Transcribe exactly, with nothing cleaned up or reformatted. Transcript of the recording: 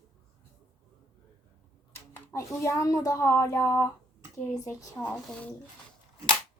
Ay, uyanmadı hala. Gerizekalı.